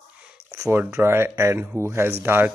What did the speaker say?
for dry and who has dark.